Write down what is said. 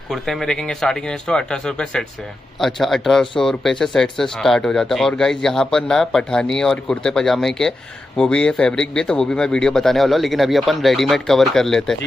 कुर्ते में देखेंगे स्टार्टिंग रेंज तो 1800 रुपये सेट से है। अच्छा, 1800 रुपये से सेट से स्टार्ट हो जाता है। और गाइज यहाँ पर ना पठानी और कुर्ते पजामे के वो भी है, फैब्रिक भी है, तो वो भी मैं वीडियो बताने वाला हूँ, लेकिन अभी अपन रेडीमेड कवर कर लेते हैं।